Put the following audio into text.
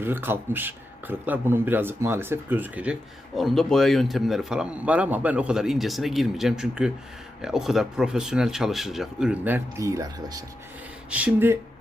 Kalkmış kırıklar. Bunun birazcık maalesef gözükecek. Onun da boya yöntemleri falan var ama ben o kadar incesine girmeyeceğim. Çünkü o kadar profesyonel çalışılacak ürünler değil arkadaşlar. Şimdi.